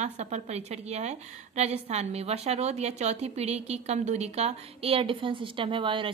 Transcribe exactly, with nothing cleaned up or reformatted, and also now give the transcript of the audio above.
सफल परीक्षण किया है? राजस्थान में। वर्षारोध या चौथी पीढ़ी की कम दूरी का air defence system है वायु।